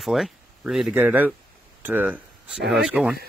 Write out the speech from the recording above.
Really to get it out to see how it's going.